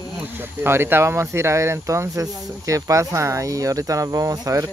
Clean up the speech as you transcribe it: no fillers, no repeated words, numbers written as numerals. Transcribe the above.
Ahorita vamos a ir a ver entonces qué pasa y ahorita nos vamos a ver.